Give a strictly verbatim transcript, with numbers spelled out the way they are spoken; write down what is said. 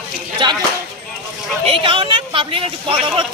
যার জন্য এই কারণে পাবলিক আর কি পথ অবরোধ।